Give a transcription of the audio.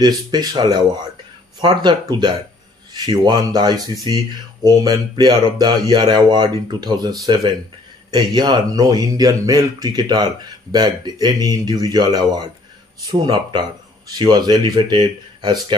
A special award. Further to that, she won the ICC Woman Player of the Year award in 2007, a year no Indian male cricketer bagged any individual award. Soon after, she was elevated as